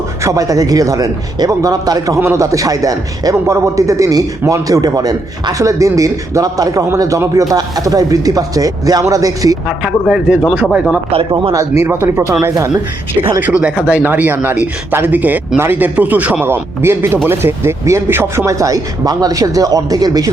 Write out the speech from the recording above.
সবাই তাকে ঘিরে ধরেন এবং জনাব তারেক রহমানও তাতে সায় দেন এবং পরবর্তীতে তিনি মঞ্চে উঠে পড়েন। আসলে দিন দিন জনাব তারেক রহমানের জনপ্রিয়তা এতটাই বৃদ্ধি পাচ্ছে যে আমরা দেখছি, আর ঠাকুরগাঁয়ের যে জনসভায় জনাব তারেক রহমান আজ নির্বাচনী প্রচারণায় যান, সেখানে শুধু দেখা যায় নারী আর নারী, চারিদিকে নারীদের প্রচুর সমাগম। বিএনপি তো বলেছে যে বিএনপি সবসময় চায় বাংলাদেশের যে অর্ধেকের বেশি।